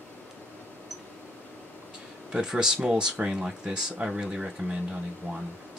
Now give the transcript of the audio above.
But for a small screen like this, I really recommend only one.